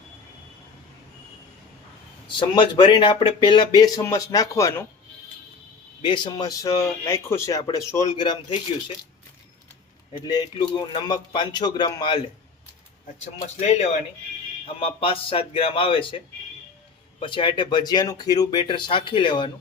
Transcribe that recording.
ચમચ ભરીને આપણે પહેલાં 2 ચમચ નાખવાનું. 2 ચમચ નાખ્યું છે આપણે, 16 ગ્રામ થઈ ગયું છે. એટલે એટલું નમક 500 ગ્રામમાં હાલે. આ ચમચ લઈ લેવાની, આમાં 5-7 ગ્રામ આવે છે. પછી આ ભજીયાનું ખીરું બેટર સાખી લેવાનું.